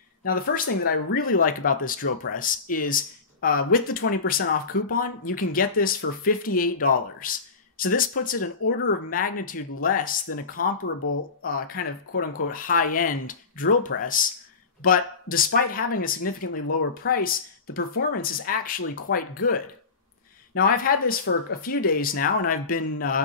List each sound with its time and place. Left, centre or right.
0.8 s speech: left